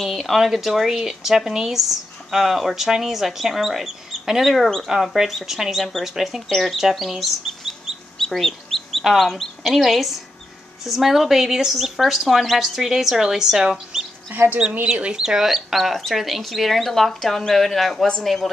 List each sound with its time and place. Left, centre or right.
0.0 s speech: centre
8.2 s chicken: centre
9.1 s speech: centre
14.3 s speech: right
14.9 s speech: centre